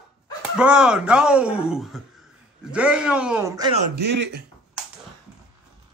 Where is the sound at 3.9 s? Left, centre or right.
Right.